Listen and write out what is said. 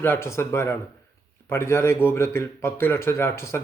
രാക്ഷസന്മാരാണ്. പടിഞ്ഞാറേ ഗോപുരത്തിൽ 10 ലക്ഷം രാക്ഷസന്മാർ.